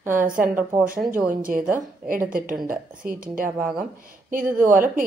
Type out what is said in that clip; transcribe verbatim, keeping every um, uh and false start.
Central portion join ചെയ്ത് എടുത്തിട്ടുണ്ട് സീറ്റിന്റെ ആ ഭാഗം. ഇനി ഇത് ഇതുപോലെ പ്ലീ